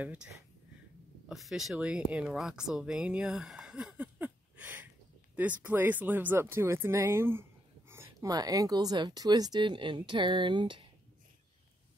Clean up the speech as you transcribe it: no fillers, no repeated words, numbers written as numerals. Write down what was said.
Officially in Rocksylvania. This place lives up to its name. My ankles have twisted and turned.